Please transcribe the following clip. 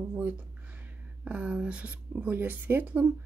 Будет с более светлым.